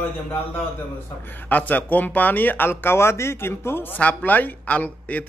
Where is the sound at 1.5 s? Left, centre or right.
Left.